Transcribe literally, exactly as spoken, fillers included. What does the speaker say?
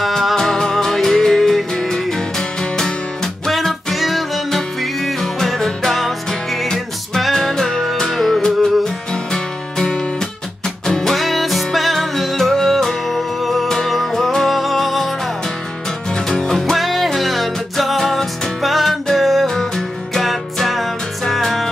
Yeah. When I feel and I feel, when the dogs begin to smell her, when I smell love, when the dogs to find her, got time to time.